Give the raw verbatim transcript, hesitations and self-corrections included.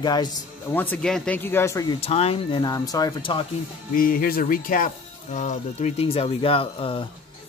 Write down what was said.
Guys, once again, thank you guys for your time, and I'm sorry for talking. We here's a recap. Uh, the three things that we got. Uh,